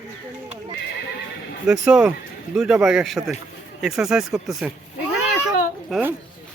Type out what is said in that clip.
দেখছো, দুইটা বাঘ একসাথে এক্সারসাইজ করতেছে। হ্যাঁ।